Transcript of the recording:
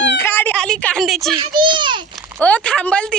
गाडी आली कांद्याची. ओ, थांबल ती.